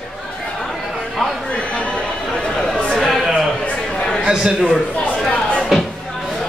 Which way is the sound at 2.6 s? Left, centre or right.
Centre.